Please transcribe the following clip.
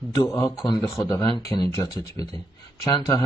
دعا کن به خداوند که نجاتت بده. چند تا.